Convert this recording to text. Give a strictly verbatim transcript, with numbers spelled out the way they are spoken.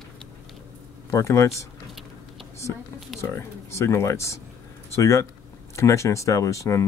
Parking lights, si- sorry, signal lights. So you got connection established, and